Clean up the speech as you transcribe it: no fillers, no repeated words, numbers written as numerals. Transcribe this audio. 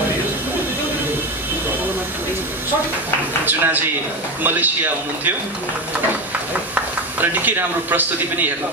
जुनाजी Malaysia हुनुहुन्थ्यो र निकै राम्रो प्रस्तुति पनि हेर्न।